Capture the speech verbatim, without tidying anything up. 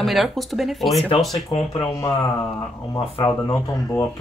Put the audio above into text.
O melhor custo-benefício. Ou então você compra uma, uma fralda não tão boa.